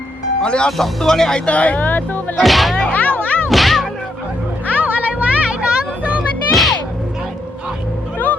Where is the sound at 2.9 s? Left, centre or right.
Left.